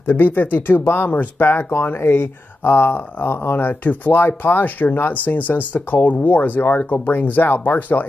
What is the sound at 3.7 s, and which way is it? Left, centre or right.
Speech, left.